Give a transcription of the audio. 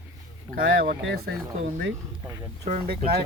కాయ ఒకే సైజుతో ఉంది. చూడండి కాయ.